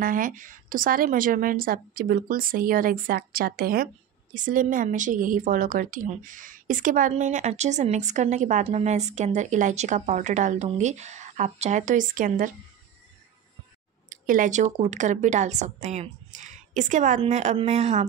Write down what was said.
है तो सारे मेजरमेंट्स आपके बिल्कुल सही और एग्जैक्ट जाते हैं, इसलिए मैं हमेशा यही फॉलो करती हूँ। इसके बाद में इन्हें अच्छे से मिक्स करने के बाद में मैं इसके अंदर इलायची का पाउडर डाल दूँगी। आप चाहे तो इसके अंदर इलायची को कूट कर भी डाल सकते हैं। इसके बाद में अब मैं यहाँ